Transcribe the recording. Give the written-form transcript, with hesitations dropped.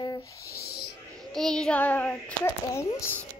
These are our curtains.